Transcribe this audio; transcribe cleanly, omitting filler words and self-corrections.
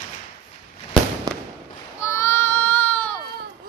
哇！